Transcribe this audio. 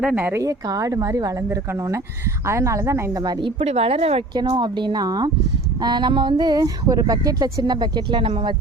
நிறைய காடு மாதிரி வளர்ந்துருக்கணும்னு. அதனால தான் நான் இந்த மாதிரி இப்படி வளர வைக்கணும் அப்படின்னா நம்ம வந்து ஒரு பக்கெட்டில், சின்ன பக்கெட்டில் நம்ம.